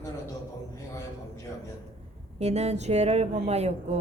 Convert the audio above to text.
하나라도 행하여 범죄하면 이는 죄를 범하였고.